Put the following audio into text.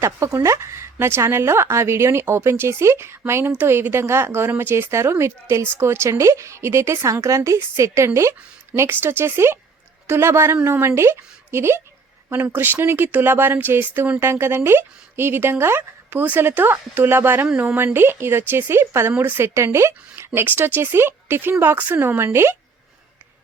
తప్పకుండా నా ఛానల్లో ఆ వీడియోని ఓపెన్ చేసి మైనంతో ఏ విధంగా గౌరమ్మ చేస్తారో మీరు తెలుసుకోవచ్చండి. ఇదైతే సంక్రాంతి సెట్ అండి. నెక్స్ట్ వచ్చేసి తులాభారం నోమండి. ఇది మనం కృష్ణునికి తులాభారం చేస్తూ ఉంటాం కదండి. ఈ విధంగా పూసలతో తులాభారం నోమండి. ఇది వచ్చేసి 13 సెట్ అండి. నెక్స్ట్ వచ్చేసి టిఫిన్ బాక్స్ నోమండి.